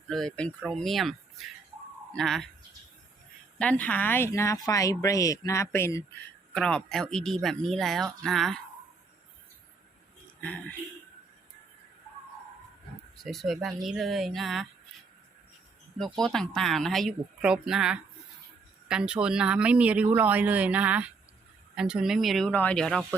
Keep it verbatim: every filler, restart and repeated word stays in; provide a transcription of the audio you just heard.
เลยเป็นโครเมียม นะ ด้านท้ายนะไฟเบรกนะเป็นกรอบ แอล อี ดี แบบนี้แล้วนะ สวยๆแบบนี้เลยนะคะ โลโก้ต่างๆนะคะ อยู่ครบนะคะ กันชนนะคะไม่มีริ้วรอยเลยนะคะ กันชนไม่มีริ้วรอยเดี๋ยวเราเปิด